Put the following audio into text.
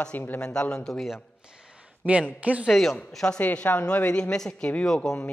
Implementarlo en tu vida. Bien, ¿qué sucedió? Yo hace ya 9, 10 meses que vivo con mi